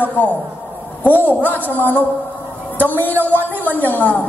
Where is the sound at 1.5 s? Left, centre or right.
Left.